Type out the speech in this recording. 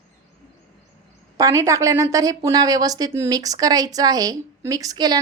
पाणी टाकल्यानंतर हे पुन्हा व्यवस्थित मिक्स करायचं आहे. मिक्स केल्यानंतर.